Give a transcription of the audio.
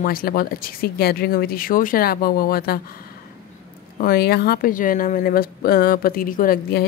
माशाल्लाह बहुत अच्छी सी गैदरिंग हुई थी, शोर शराबा हुआ हुआ था। और यहाँ पे जो है ना मैंने बस पतीली को रख दिया है।